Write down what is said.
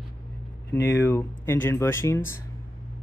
New engine bushings.